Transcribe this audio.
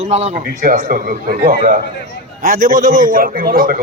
নিচে আসতে অনুরোধ করবো আমরা। হ্যাঁ, দেবো দেবো। জাতীয় পতাকা।